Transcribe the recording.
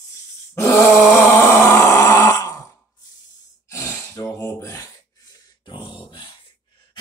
Don't hold back. Don't hold back.